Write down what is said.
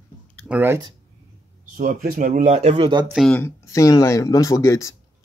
All right, so I place my ruler, every other thin line, don't forget.